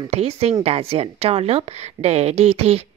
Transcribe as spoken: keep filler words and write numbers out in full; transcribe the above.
Thí sinh đại diện cho lớp để đi thi.